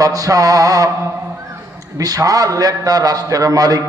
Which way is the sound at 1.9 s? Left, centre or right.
Right.